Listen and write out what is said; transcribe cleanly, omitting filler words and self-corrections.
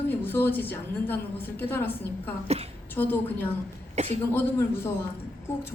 무서워지지 않는다는 것을 깨달았으니까 저도 그냥 지금 어둠을 무서워하는 꼭.